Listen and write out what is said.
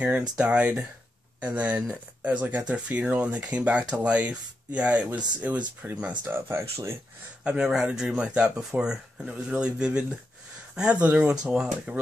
Parents died, and then I was like at their funeral, and they came back to life. Yeah, it was pretty messed up, actually. I've never had a dream like that before, and it was really vivid. I have those every once in a while, like a